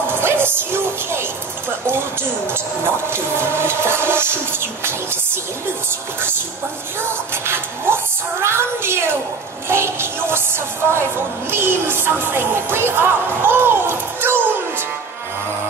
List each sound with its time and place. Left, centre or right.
0.0 s music: right
1.9 s speech: right
7.1 s music: right